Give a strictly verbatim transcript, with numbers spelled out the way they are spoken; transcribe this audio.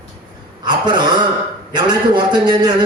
அப்புறம் எவனாச்சும் ஒருத்தன் செஞ்சானு.